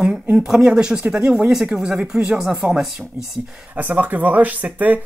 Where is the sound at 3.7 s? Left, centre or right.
Right.